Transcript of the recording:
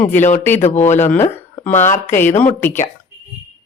ഇഞ്ചിലോട്ട് ഇതുപോലൊന്ന് മാർക്ക് ചെയ്ത് മുട്ടിക്കാം.